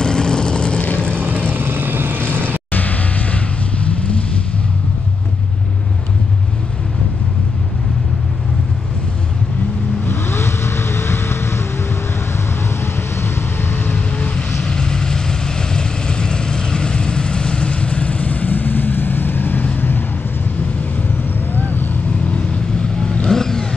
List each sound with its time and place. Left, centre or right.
0.0 s vehicle: left
1.5 s vehicle: right
2.7 s music: left
10.0 s vehicle: left
12.8 s vehicle: left
14.6 s vehicle: centre; by 19.6 s left
21.5 s vehicle: left
22.3 s vehicle: left